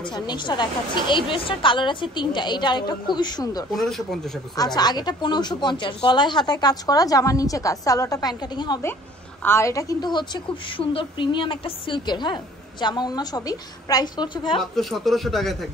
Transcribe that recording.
আচ্ছা, নেক্সটটা দেখাচ্ছি। এই ড্রেসটার কালার আছে তিনটা, এইটা আরেকটা খুবই সুন্দর। 1550 আপু। আচ্ছা, আগেটা 1550। গলায় হাতায় কাজ করা, জামার নিচে কাজ, সালোয়ারটা প্যান্ট কাটিং হবে। আর এটা কিন্তু হচ্ছে খুব সুন্দর প্রিমিয়াম একটা সিল্কের, হ্যাঁ, জামা ওড়না সবই। প্রাইস পড়ছে ভাইয়া মাত্র 1700 টাকায় থাকবে।